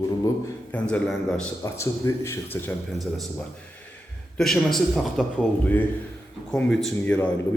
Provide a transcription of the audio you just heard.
Vurulub, pəncərələrin qarşısı açıqdır, işıq çəkən pəncərəsi var. Döşəməsi taxta poldur, kombi üçün yer ayrılıb.